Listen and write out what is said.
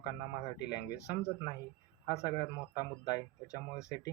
लोकांना मराठी लँग्वेज समजत नाही, हा सगळ्यात मोठा मुद्दा आहे. त्याच्यामुळे सेटिंग.